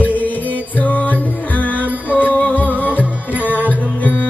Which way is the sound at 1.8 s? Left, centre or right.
Right.